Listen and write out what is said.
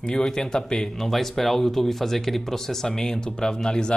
1080p, não vai esperar o YouTube fazer aquele processamento para analisar.